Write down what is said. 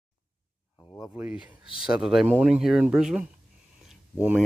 A lovely Saturday morning here in Brisbane, warming